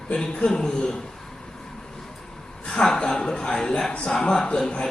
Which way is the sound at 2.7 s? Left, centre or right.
Centre.